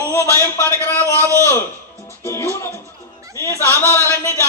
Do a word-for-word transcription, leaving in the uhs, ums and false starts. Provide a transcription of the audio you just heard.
నువ్వు భయం పడకరా బాబు, నీ సామాన్లన్నీ.